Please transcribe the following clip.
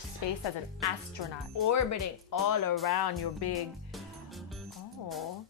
Space as an astronaut, orbiting all around your big, oh.